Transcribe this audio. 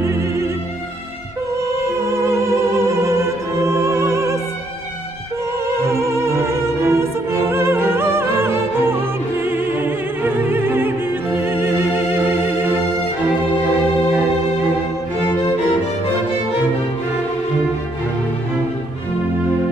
(no speech)